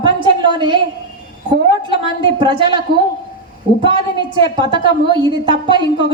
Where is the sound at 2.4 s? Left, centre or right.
Centre.